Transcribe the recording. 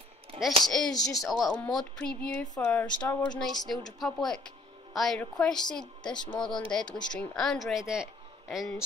This is just a little mod preview for Star Wars Knights of the Old Republic. I requested this mod on Deadly Stream and Reddit, and